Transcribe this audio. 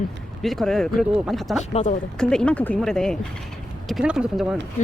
뮤지컬을 그래도 많이 봤잖아? 맞아, 맞아. 근데 이만큼 그 인물에 대해 깊이 생각하면서 본 적은.